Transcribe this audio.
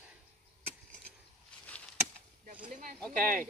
Oke.